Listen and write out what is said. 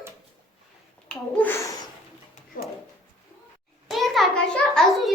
Uf. Evet arkadaşlar, az önce